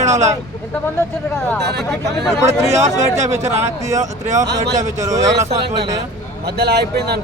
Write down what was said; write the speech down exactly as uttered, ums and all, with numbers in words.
ఎంతమంది వచ్చారు కదా. ఇప్పుడు three hours wait చేయించారు అన్న, three hours wait చేయించారు. ఎవరు రెస్పాన్సిబిలిటీ? మధ్యలో అయిపోయింది.